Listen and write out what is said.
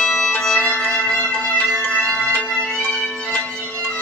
(no speech)